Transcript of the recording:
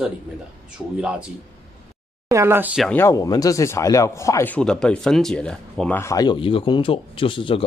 这里面的厨余垃圾。当然了，想要我们这些材料快速的被分解呢，我们还有一个工作，就是这个。